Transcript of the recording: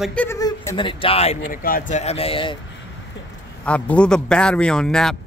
Like, beep, beep, beep, and then it died when it got to MAA. I blew the battery on that.